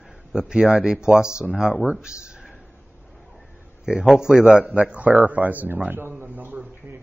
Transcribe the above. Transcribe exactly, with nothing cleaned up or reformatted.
the P I D plus and how it works? Okay, hopefully that, that clarifies in your mind. On the number of